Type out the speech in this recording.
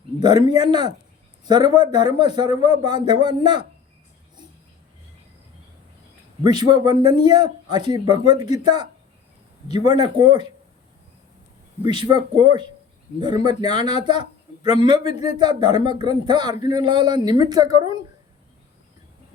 धर्मियांना, सर्व धर्म सर्व बांधवांना विश्ववंदनीय अशी भगवद्गीता, जीवनकोश, विश्वकोश, धर्मज्ञानाचा, ब्रह्मविद्येचा धर्मग्रंथ अर्जुनाला निमित्त करून.